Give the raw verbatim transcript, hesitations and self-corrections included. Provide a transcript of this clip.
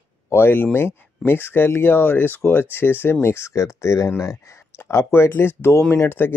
Oil में mix कर लिया और इसको अच्छे से मिक्स करते रहना है। आपको एटलीस्ट दो मिनट तक।